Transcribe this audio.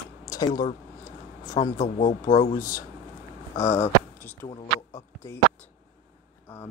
Taylor from the Wilbros. Just doing a little update.